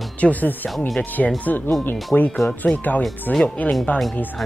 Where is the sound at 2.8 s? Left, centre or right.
Left.